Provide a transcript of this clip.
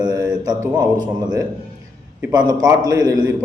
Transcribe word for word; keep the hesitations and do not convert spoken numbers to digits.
தத்துவம் அவர் சொன்னது. இப்போ அந்த பாட்டில் இதை எழுதியிருப்பார்.